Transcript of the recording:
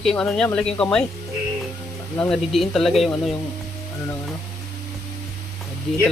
Yung ano niya, malaki yung kamay. Nang nadidiin talaga yung ano ng ano. Nadidiin.